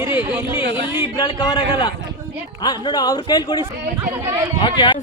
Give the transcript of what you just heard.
ಇರಿ, ಇಲ್ಲಿ ಇಲ್ಲಿ ಇಬ್ರಲ್ಲಿ ಕವರ್ ಆಗಲ್ಲ. ನೋಡು, ಅವ್ರ ಕೈಲಿ ಕೊಡಿ.